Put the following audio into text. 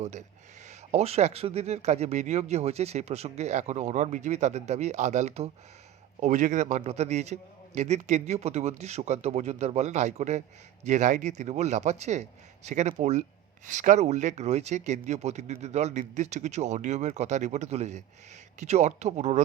ওদের। অবশ্য 100 দিনের কাজে বেনিয়ম যে হয়েছে সেই প্রসঙ্গে এখনও অনড় বিজেপি। তাদের দাবি, আদালত অভিযোগের মান্যতা দিয়েছে। এদিন কেন্দ্রীয় প্রতিমন্ত্রী সুকান্ত মজুমদার বলেন, হাইকোর্টে যে রায় নিয়ে তৃণমূল লাফাচ্ছে সেখানে পরিষ্কার উল্লেখ রয়েছে কেন্দ্রীয় প্রতিনিধি দল নির্দিষ্ট কিছু অনিয়মের কথা রিপোর্টে তুলেছে, কিছু অর্থ পুনরুদ্ধার।